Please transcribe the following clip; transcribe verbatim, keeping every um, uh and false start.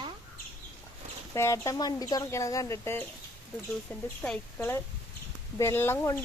പേട്ടൻ വണ്ടി തുടക്കണത് കണ്ടിട്ട് ദുദൂസിന്റെ സൈക്കിള് വെള്ളം കൊണ്ട്.